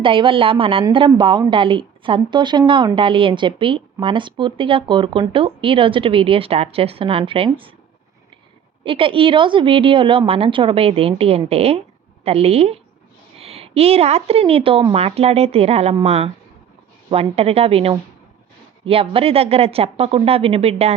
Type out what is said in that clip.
దయవల్ల మనందరం బాగుండాలి, సంతోషంగా ఉండాలి అని చెప్పి మనస్ఫూర్తిగా కోరుకుంటూ ఈరోజు వీడియో స్టార్ట్ చేస్తున్నాను ఫ్రెండ్స్. ఇక ఈరోజు వీడియోలో మనం చూడబోయేది ఏంటి అంటే, తల్లి ఈ రాత్రి నీతో మాట్లాడే తీరాలమ్మా, ఒంటరిగా విను, ఎవ్వరి దగ్గర చెప్పకుండా వినుబిడ్డ.